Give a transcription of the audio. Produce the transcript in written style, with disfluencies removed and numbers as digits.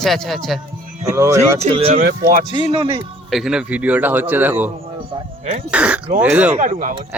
আচ্ছা আচ্ছা। চলো, এবার চলে যাবে। এখানে ভিডিওটা হচ্ছে দেখো, দেখেছো?